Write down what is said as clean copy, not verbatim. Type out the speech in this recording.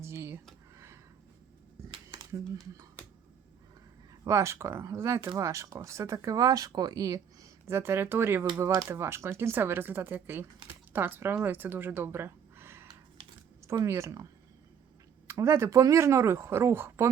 Дії. Важко, знаєте, важко. Все-таки важко і за території вибивати важко. Кінцевий результат який? Так, справедливість — це дуже добре. Помірно. Знаєте, помірно рух.